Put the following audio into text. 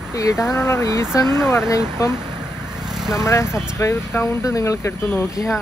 ഇടാനുള്ള റീസൺ എന്ന് പറഞ്ഞാൽ ഇപ്പം നമ്മുടെ സബ്സ്ക്രൈബർ കൗണ്ട് നിങ്ങൾക്ക് എടുത്ത് നോക്കിയാൽ